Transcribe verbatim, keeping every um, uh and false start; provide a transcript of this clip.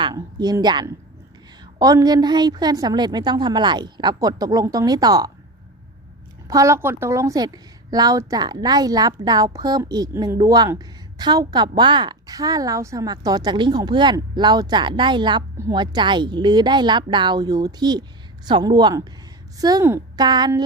ยืนยัน โอนเงินให้เพื่อนสำเร็จไม่ต้องทำอะไร เรากดตกลงตรงนี้ต่อ พอเรากดตกลงเสร็จ เราจะได้รับดาวเพิ่มอีกหนึ่งดวง เท่ากับว่าถ้าเราสมัครต่อจากลิงก์ของเพื่อน เราจะได้รับหัวใจหรือได้รับดาวอยู่ที่ สอง ดวง ซึ่งการ